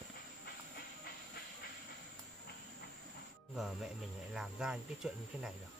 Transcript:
Ngờ mẹ mình lại làm ra những cái chuyện như thế này được.